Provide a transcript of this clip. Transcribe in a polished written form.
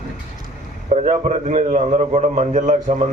ప్రజాప్రతినిధులు అందరూ కూడా మన జిల్లాకు సంబంధించి.